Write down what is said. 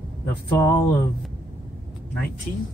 The fall of 19?